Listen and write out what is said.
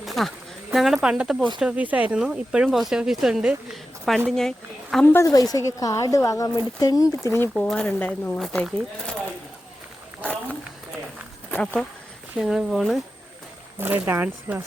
ഞങ്ങളുടെ പണ്ടത്തെ പോസ്റ്റ് ഓഫീസായിരുന്നു. ഇപ്പോഴും പോസ്റ്റ് ഓഫീസുണ്ട്. പണ്ട് ഞാൻ 50 പൈസയ്ക്ക് കാർഡ് വാങ്ങാൻ വേണ്ടി തെണ്ടി തിരിഞ്ഞ് പോകാറുണ്ടായിരുന്നു അങ്ങോട്ടേക്ക്. അപ്പോൾ ഞങ്ങൾ പോണ്. ഇവിടെ ഡാൻസ് ക്ലാസ്.